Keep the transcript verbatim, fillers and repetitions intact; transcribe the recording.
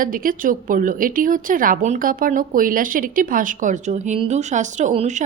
দিকে চোখ পড়লো। এটি হচ্ছে রাবণ কাঁপানো কৈলাসের একটি ভাস্কর্য। হিন্দু শাস্ত্র অনুসারে।